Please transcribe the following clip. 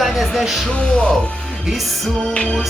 Знайшов. Ісус.